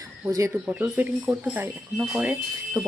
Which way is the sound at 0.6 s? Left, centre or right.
Right.